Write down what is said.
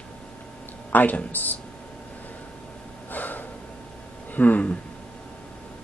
Items.